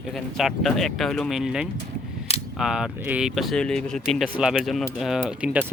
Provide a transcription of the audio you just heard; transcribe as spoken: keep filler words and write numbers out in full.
এখানে চারটা, একটা হলো মেইন লাইন, আর এই পাশে হলো এই পাশে তিনটা স্ল্যাবের জন্য, তিনটা।